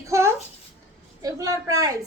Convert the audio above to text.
দেখো, এগুলার প্রাইস।